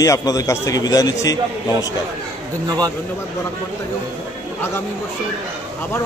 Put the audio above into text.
আপনাদের কাছ থেকে বিদায় নিচ্ছি। নমস্কার। ধন্যবাদ। ধন্যবাদ বরাক বার্তাকেও। আগামী বছর আবার।